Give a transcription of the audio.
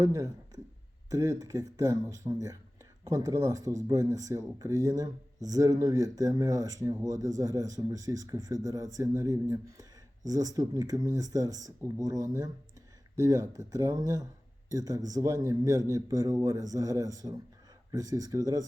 Сьогодні три таких теми основних: контрнаступ Збройних сил України, зернові та аміачні угоди з агресором Російської Федерації на рівні заступників Міністерств оборони, 9 травня і так звані мирні переговори з агресором Російської Федерації.